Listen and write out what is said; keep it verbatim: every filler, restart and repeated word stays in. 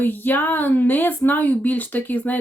Я не знаю більш таких, знаєте,